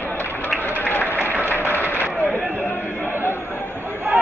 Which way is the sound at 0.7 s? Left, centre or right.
Left.